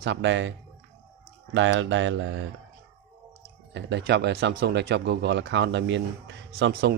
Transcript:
ស័ព្ទដែលជាប់ Samsung ដែលជាប់ Google account ដែលមាន Samsung។